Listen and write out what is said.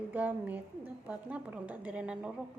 Gamit dapat na pud unta dire nanurok.